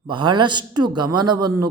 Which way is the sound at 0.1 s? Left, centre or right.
Centre.